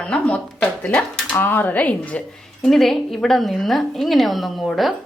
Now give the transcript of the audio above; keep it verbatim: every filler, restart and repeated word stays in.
മൊത്തത്തിൽ ആറര ഇഞ്ച്. ഇനി ദേ ഇവിടെ നിന്ന് ഇങ്ങനെ ഒന്നും കൂടെ.